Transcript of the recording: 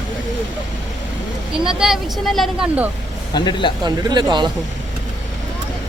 ഇന്നത്തെ എവിക്ഷൻ എല്ലാരും കണ്ടോ? കണ്ടിട്ടില്ല. കണ്ടിട്ടില്ല, കാണാം.